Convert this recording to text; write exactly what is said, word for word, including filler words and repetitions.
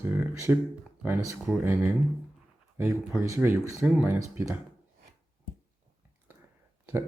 십 마이너스 구 엔은 a 곱하기 십의 육 승 마이너스 b다. 자,